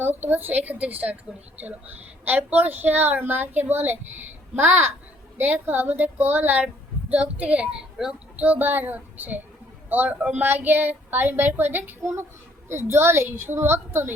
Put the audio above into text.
রক্ত বেরোচ্ছে, এখান থেকে স্টার্ট করি, চলো। এরপর সে ওর মাকে বলে, মা দেখো আমাদের কল আর জগ থেকে রক্ত বার হচ্ছে। ওর মা গিয়ে পানি বের করে দেখে কোনো জলেই, শুধু রক্ত নেই।